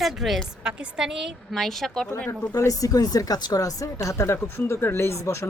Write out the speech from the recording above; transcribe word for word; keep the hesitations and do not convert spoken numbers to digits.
Dress Pakistani Maisha কটনের মধ্যে। Totally সিকোয়েন্সের কাজ করা আছে। এটা হাতাটা খুব সুন্দর করে লেস বসানো।